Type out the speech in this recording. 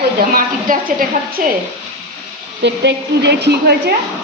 মাটিটা চেটে খাচ্ছে, পেটটা একটু যে ঠিক হয়েছে।